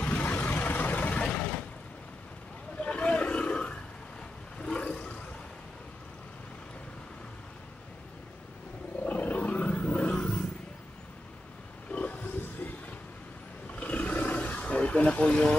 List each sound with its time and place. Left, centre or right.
0.0 s vehicle: left
2.8 s a sound: left
4.6 s vehicle: centre
9.0 s roaring cats: left
11.9 s a sound: left
13.7 s roar: left